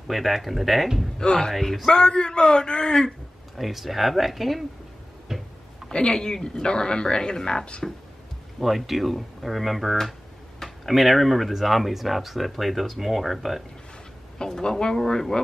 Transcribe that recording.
Way back in the day. Ugh. Back in my day! I used to have that game. And yet you don't remember any of the maps? Well, I do. I remember... I mean, I remember the zombies maps because I played those more, but... What